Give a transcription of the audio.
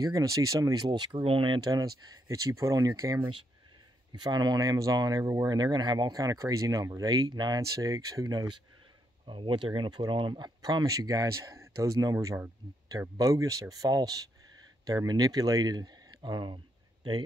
You're going to see some of these little screw-on antennas that you put on your cameras. You find them on Amazon everywhere, and they're going to have all kind of crazy numbers, 8, 9, 6, who knows what they're going to put on them. I promise you guys, those numbers are, they're bogus, they're false, they're manipulated.